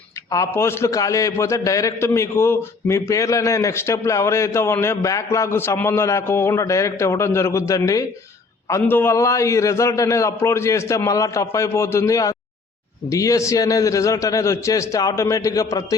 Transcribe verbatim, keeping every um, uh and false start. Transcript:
ఆ పోస్టులు ఖాళీ అయిపోతే డైరెక్ట్ మీకు మీ పేర్లు అనే నెక్స్ట్ స్టెప్లో ఎవరైతే ఉన్నాయో బ్యాక్లాగ్ సంబంధం లేకోకుండా డైరెక్ట్ ఇవ్వడం జరుగుద్దండి. అందువల్ల ఈ రిజల్ట్ అనేది అప్లోడ్ చేస్తే మళ్ళీ టఫ్ అయిపోతుంది. డిఎస్సి అనేది రిజల్ట్ అనేది వచ్చేస్తే ఆటోమేటిక్గా ప్రతి.